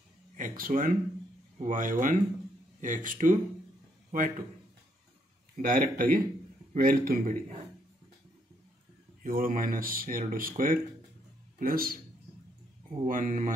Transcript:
X1, y1, x2, y2. ಡೈರೆಕ್ಟಾಗಿ value ತುಂಬಿಡಿ. 7 minus 2 square plus 1.